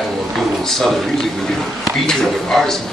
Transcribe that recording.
On doing Southern music when you're featuring with artists.